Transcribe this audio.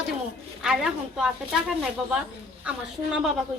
দিমু। আর এখন তো হাতে টাকা নাই বাবা, আমার সোনা বাবা কই।